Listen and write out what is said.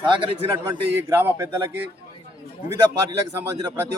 సహకరించినటువంటి ఈ గ్రామ పెద్దలకి, వివిధ పార్టీలకు సంబంధించిన ప్రతి